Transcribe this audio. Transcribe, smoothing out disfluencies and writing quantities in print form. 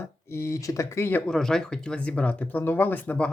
І чи такий я урожай хотіла зібрати. Планувалось набагато.